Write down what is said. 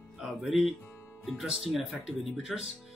very interesting and effective inhibitors.